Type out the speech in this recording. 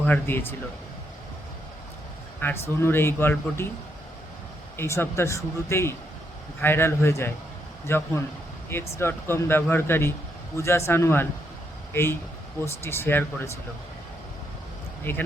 উপহার দিয়েছিল। আর সোনুর এই গল্পটি এই সপ্তাহের শুরুতেই ভাইরাল হয়ে যায়, যখন x.com ব্যবহারকারী পূজা সানওয়াল এই পোস্টটি শেয়ার করেছিল। এখানে।